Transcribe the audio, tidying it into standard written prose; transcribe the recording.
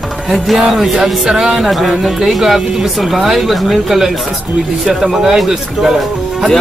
Diyaar wayse adisaragaana nagayga abidu basan bahay bad meel kale isku weydiisata magaydo iska gala.